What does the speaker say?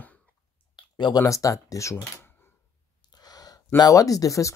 We are gonna start the show. Now, what is the first